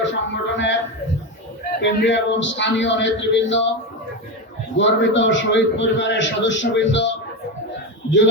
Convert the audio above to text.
সংগঠনের কেন্দ্রীয় এবং স্থানীয় নেতৃবৃন্দ, গর্বিত শহীদ পরিবারের সদস্যবৃন্দ।